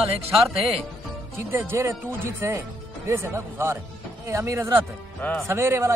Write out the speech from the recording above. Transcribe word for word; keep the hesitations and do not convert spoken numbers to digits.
एक शर्त है, जिद्दे जेरे तू जीत से वैसे ना गुजार। ए अमीर हजरत, सवेरे वाला।